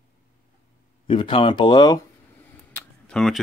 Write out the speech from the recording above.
Leave a comment below. Tell me what you